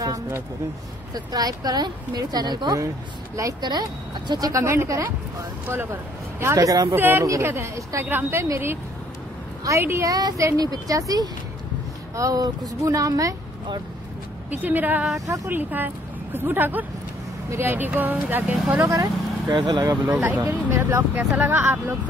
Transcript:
Subscribe करें मेरे channel को, लाइक करें, अच्छे अच्छे कमेंट करें और फॉलो करें। यहाँ पे शेरनी कहते हैं, इंस्टाग्राम पे मेरी आईडी है शेरनी 85 और खुशबू नाम है और पीछे मेरा ठाकुर लिखा है, खुशबू ठाकुर। मेरी आईडी को जाके फॉलो करें। कैसा लगा ब्लॉग? लाइक करें। मेरा ब्लॉग कैसा लगा आप लोग।